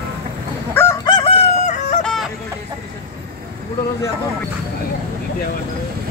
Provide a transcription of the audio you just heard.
మూడో రోజు.